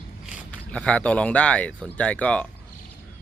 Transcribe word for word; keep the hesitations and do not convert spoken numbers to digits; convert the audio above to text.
ราคาต่อรองได้สนใจก็